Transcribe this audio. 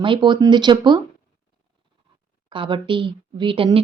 ఏమైపోతుంది చెప్పు? కాబట్టి వీటన్నిటి.